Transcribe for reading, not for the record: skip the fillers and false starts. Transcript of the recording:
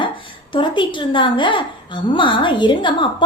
துரத்திட்டு இருந்தாங்க. அம்மா இருங்கம்மா, அப்பா.